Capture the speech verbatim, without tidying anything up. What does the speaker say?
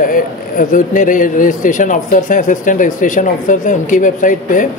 जो इतने registration officers हैं, assistant registration officers हैं, उनकी वेबसाइट पे।